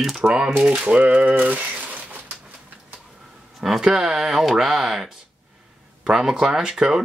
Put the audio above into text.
Primal Clash. Okay, all right. Primal Clash code.